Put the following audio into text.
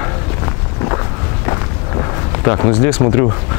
Так, ну здесь смотрю,